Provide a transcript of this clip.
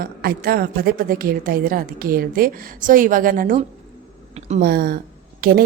ಆಯಿತಾ? ಪದೇ ಪದೇ ಕೇಳ್ತಾ ಇದ್ದೀರಾ, ಅದಕ್ಕೆ ಹೇಳಿದೆ. ಸೊ ಇವಾಗ ನಾನು ಕೆನೆ.